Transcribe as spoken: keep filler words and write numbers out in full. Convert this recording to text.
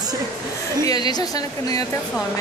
E a gente achando que não ia ter fome.